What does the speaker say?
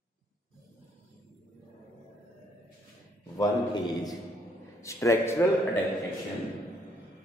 One is structural adaptation.